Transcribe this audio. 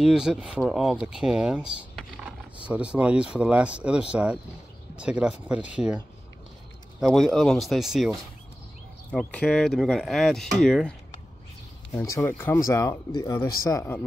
Use it for all the cans. So this is what I use for the last other side. Take it off and put it here. That way the other one will stay sealed. Okay, then we're going to add here until it comes out the other side.